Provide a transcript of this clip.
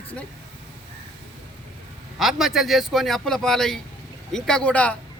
ఆత్మహత్యలు చేసుకొని అప్పుల పాలై ఇంకా కూడా.